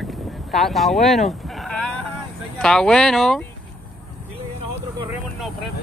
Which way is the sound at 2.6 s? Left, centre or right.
Centre.